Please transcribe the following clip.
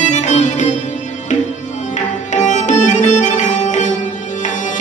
(no speech)